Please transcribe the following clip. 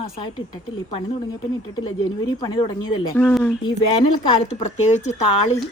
മാസമായിട്ട് ഇട്ടിട്ടില്ല. ഈ പണി തുടങ്ങിയ പിന്നെ ഇട്ടിട്ടില്ല. ജനുവരി പണി തുടങ്ങിയതല്ലേ. ഈ വേനൽക്കാലത്ത് പ്രത്യേകിച്ച് താളി.